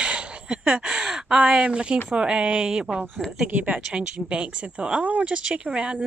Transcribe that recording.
I am looking for thinking about changing banks and thought, oh, I'll just check around.